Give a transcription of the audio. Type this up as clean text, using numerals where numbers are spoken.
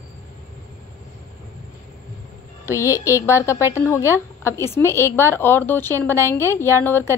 तो ये एक बार का पैटर्न हो गया। अब इसमें एक बार और 2 चेन बनाएंगे, यार्न ओवर।